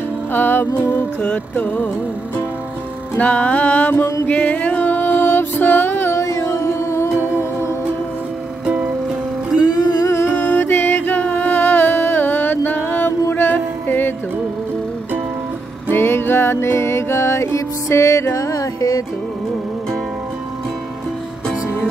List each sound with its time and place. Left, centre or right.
0.3 s music: left
1.5 s music: left
3.2 s music: left
6.1 s music: left
8.6 s music: right
9.6 s music: left
10.3 s music: left
15.9 s music: left